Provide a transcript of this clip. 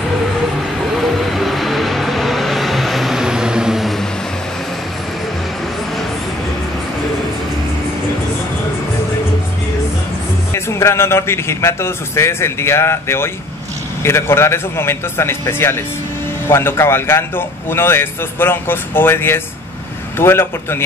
Es un gran honor dirigirme a todos ustedes el día de hoy y recordar esos momentos tan especiales, cuando cabalgando uno de estos Broncos OV10 tuve la oportunidad.